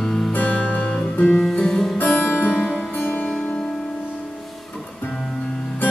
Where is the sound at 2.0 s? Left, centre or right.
Left.